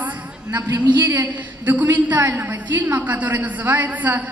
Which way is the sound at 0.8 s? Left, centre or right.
Right.